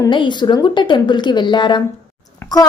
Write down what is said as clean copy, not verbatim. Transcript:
ఉన్న ఈ సురంగుట్ట టెంపుల్కి వెళ్ళారా?